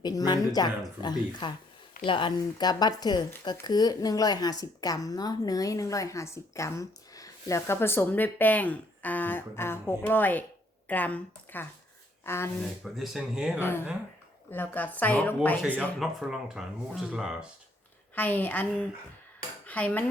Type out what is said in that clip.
เป็นมันจาก Rendered down from beef. ค่ะ แล้วอันกับ butter ก็คือ 150 กรัมเนาะเนย150 กรัม แล้วก็ผสมด้วยแป้ง600 กรัมค่ะอัน And then put this in here like that. แล้วก็ใส่ ลงไป Not water, สิ not for a long time. Water's last. ให้มัน